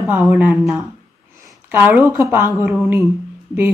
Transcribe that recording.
भावनांना. काळोख पांघरुणी.